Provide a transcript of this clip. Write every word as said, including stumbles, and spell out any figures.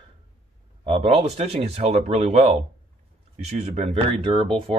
Uh, but all the stitching has held up really well. These shoes have been very durable for